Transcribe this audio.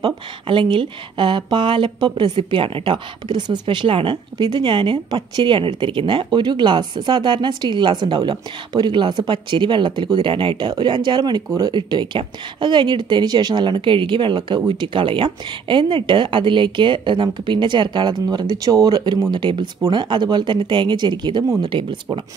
അല്ലെങ്കിൽ പാലപ്പം റെസിപ്പിയാണ് കേട്ടോ. അപ്പോൾ ക്രിസ്മസ് സ്പെഷ്യലാണ്. അപ്പോൾ ഇത് ഞാൻ പച്ചരിയാണ് എടുത്തിരിക്കുന്നത്. ഒരു ഗ്ലാസ്, സാധാരണ സ്റ്റീൽ ഗ്ലാസ് ഉണ്ടാവുമല്ലോ, അപ്പോൾ ഒരു ഗ്ലാസ് പച്ചരി വെള്ളത്തിൽ കുതിരാനായിട്ട് ഒരു 5-6 മണിക്കൂർ ഇട്ട് വയ്ക്കാം. അത് കഴിഞ്ഞ് എടുത്തതിന് ശേഷം നല്ലോണം കഴുകി വെള്ളമൊക്കെ ഊറ്റിക്കളയാം. എന്നിട്ട് അതിലേക്ക് നമുക്ക് പിന്നെ ചേർക്കാനുള്ളതെന്ന് പറയുന്നത് ചോറ് ഒരു 3 ടേബിൾ സ്പൂണ്, അതുപോലെ തന്നെ തേങ്ങ ചെരുക്കിയത് 3 ടേബിൾ സ്പൂണ്.